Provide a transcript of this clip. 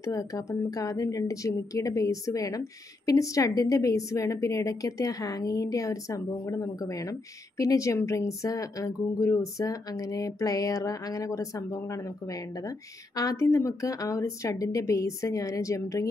വെക്കാം. അപ്പം നമുക്ക് ആദ്യം രണ്ട് ജിമിക്കിയുടെ ബേസ് വേണം, പിന്നെ സ്റ്റഡിന്റെ ബേസ് വേണം, പിന്നെ ഇടയ്ക്കത്തെ ആ ഹാങ്ങിങ്ങിന്റെ ആ ഒരു സംഭവം കൂടെ നമുക്ക് വേണം. പിന്നെ ജംപ് റിങ്സ്, ഗുങ്കുരൂസ്, അങ്ങനെ പ്ലെയർ, അങ്ങനെ കുറേ സംഭവങ്ങളാണ് നമുക്ക് വേണ്ടത്. ആദ്യം നമുക്ക് ആ ഒരു സ്റ്റഡിന്റെ ബേസ് ഞാൻ ജംപ് റിങ്.